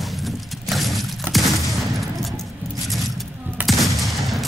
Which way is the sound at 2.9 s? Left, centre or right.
Centre.